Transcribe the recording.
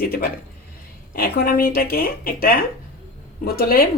যেতে পারে। এখন আমি এটাকে একটা বোতলে।